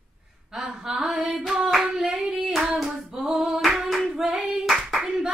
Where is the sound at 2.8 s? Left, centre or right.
Centre.